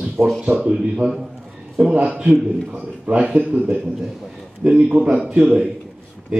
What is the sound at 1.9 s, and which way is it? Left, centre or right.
A man's voice, right.